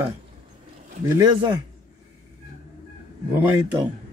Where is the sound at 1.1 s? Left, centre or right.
Centre.